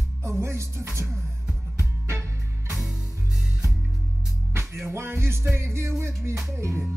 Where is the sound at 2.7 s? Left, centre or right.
Centre.